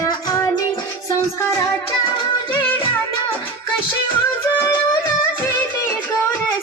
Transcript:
आली संस्काराच्या उजेडानं कशी उजळून गेली गौर.